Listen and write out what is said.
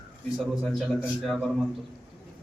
मी सर्व संचालकांचे आभार मानतो.